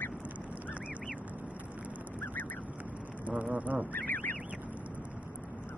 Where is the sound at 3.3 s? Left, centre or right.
Right.